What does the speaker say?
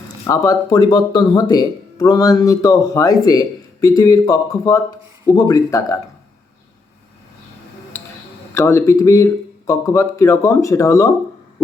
আপাত পরিবর্তন হতে প্রমাণিত হয় যে পৃথিবীর কক্ষপথ উপবৃত্তাকার। তাহলে পৃথিবীর কক্ষপথ কীরকম? সেটা হলো